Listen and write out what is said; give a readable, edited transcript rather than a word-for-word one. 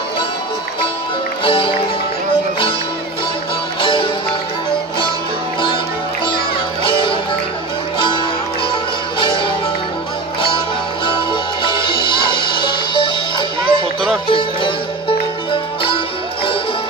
Fotoğraf çektim.